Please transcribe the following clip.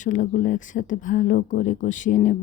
মশলাগুলো একসাথে ভালো করে কষিয়ে নেব।